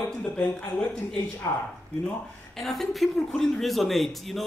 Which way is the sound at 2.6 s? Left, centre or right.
Centre.